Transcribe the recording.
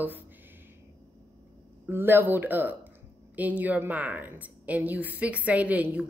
Leveled up in your mind, and you fixated and you